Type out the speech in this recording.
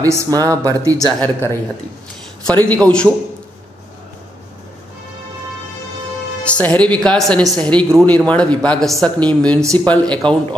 22માં ભરતી જાહેર કરી હતી. ફરીથી કહું છું, શહેરી વિકાસ અને શહેરી ગૃહ નિર્માણ વિભાગ હસ્તકની મ્યુનિસિપલ એકાઉન્ટ.